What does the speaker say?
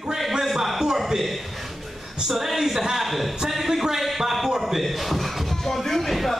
Great wins by forfeit. So that needs to happen. Technically great by forfeit. Gonna do me.